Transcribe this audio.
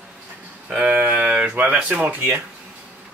Je vais avertir mon client.